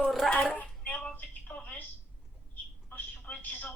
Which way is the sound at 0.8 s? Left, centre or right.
Left.